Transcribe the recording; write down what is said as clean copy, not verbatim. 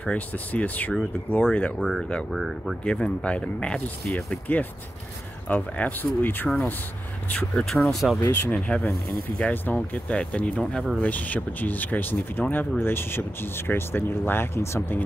Christ to see us through, the glory that we're given by the majesty of the gift of absolutely eternal salvation in heaven. And if you guys don't get that, then you don't have a relationship with Jesus Christ. And if you don't have a relationship with Jesus Christ, then you're lacking something.